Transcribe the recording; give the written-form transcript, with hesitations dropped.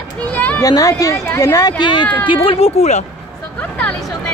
Il y en a un qui brûle beaucoup là. Ils sont contents les journalistes.